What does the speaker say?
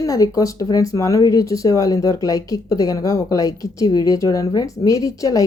నా request friends, మన video చూసే వాళ్ళు ఇంతవరకు లైక్ ఇవ్వకపోతే కనుక ఒక లైక్ ఇచ్చి వీడియో చూడండి ఫ్రెండ్స్. మీరు ఇచ్చే లైక్.